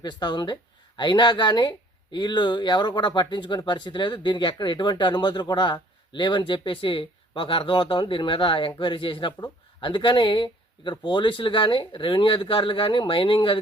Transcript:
కనిపిస్తూ ఉంది. అయినా కానీ వీళ్ళు ఎవరు కూడా పట్టించుకునే పరిస్థితి లేదు. దీనికి ఎక్కడ ఎటువంటి అనుమతులు కూడా లేవని చెప్పేసి మాకు అర్థమవుతుంది దీని మీద ఎంక్వైరీ చేసినప్పుడు. అందుకని ఇక్కడ పోలీసులు కానీ, రెవెన్యూ అధికారులు కానీ, మైనింగ్.